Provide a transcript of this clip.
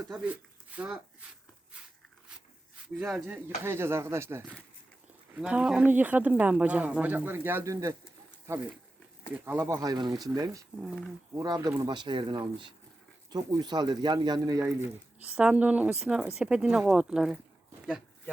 Tabii daha güzelce yıkayacağız arkadaşlar. Bunlar bir kere- Ha, onu yıkadım ben bacaklarını. Bacakları geldiğinde tabii bir kalaba hayvanın içindeymiş. Uğur abi de bunu başka yerden almış. Çok uysal dedi. Kendi kendine yayılıyor. Sandığının üstüne sepetine koy otları. Gel. Gel.